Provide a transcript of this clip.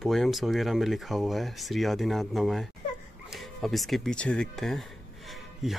Poems वगैरह में लिखा हुआ है श्री आदिनाथ नमः। अब इसके पीछे देखते हैं।